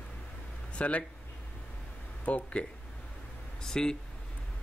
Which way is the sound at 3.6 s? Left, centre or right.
Centre.